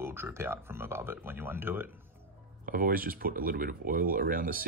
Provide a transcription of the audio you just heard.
Will drip out from above it when you undo it. I've always just put a little bit of oil around the